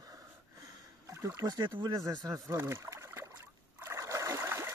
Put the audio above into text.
Только после этого вылезай сразу с водой.